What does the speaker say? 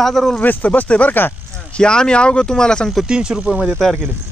1000 रुपये बसतंय बरं का. हे आम्ही अवघं तुम्हाला सांगतो 300 रुपये मध्ये तयार केले.